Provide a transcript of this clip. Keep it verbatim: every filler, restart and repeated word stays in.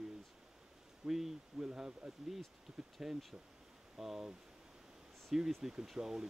We will have at least the potential of seriously controlling.